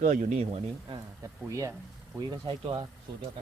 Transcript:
เกอร์อยู่นี่หัวนี้ แต่ปุ๋ยอ่ะปุ๋ยก็ใช้ตัวสูตรเดียวกัน